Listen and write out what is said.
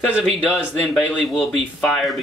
Because if he does, then Bayley will be fired.